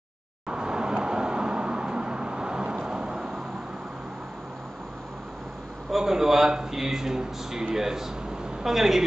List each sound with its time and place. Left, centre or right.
0.5 s vehicle: centre
5.9 s a man's voice: centre